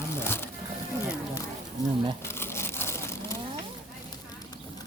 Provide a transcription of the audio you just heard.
นั่นไหม